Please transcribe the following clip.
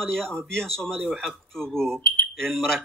Ama biyaha Soomaaliya waxaa ku joogo.